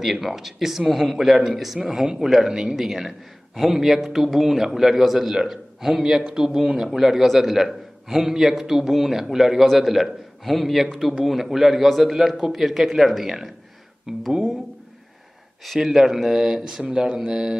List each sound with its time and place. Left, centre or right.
0.0 s a man's voice: centre
14.3 s a sound: centre
15.8 s a man's voice: centre